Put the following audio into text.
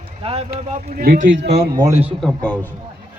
મીઠી જ પાવ ને મોળી શું કામ પાવ છો?